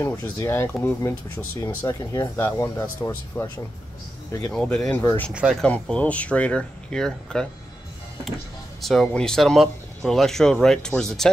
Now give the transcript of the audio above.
Which is the ankle movement, which you'll see in a second here. That one, that's dorsiflexion. You're getting a little bit of inversion. Try to come up a little straighter here, okay? So when you set them up, put electrode right towards the tendon.